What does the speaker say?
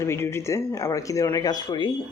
ভিডিওটিতে আমরা কী ধরনের কাজ করি।